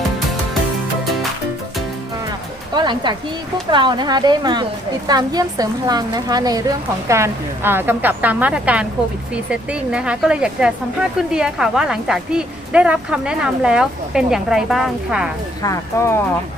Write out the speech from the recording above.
ก็หลังจากที่พวกเรานะคะได้มาติดตามเยี่ยมเสริมพลังนะคะ ในเรื่องของการกำกับตามมาตรการโควิด free setting นะคะ ก็เลยอยากจะสัมภาษณ์คุณเดียค่ะว่าหลังจากที่ได้รับคำแนะนำแล้วเป็นอย่างไรบ้างค่ะ ค่ะก็